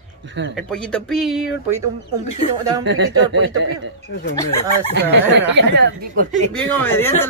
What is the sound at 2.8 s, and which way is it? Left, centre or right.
Speech, right.